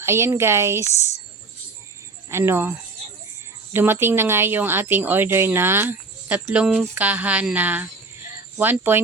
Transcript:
Ayan guys, dumating na nga yung ating order na tatlong kaha na 1.